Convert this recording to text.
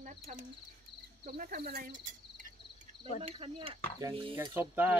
นัดทำ ลุงนัดทำอะไร ไปบ้างคะเนี่ย แกงส้มใต้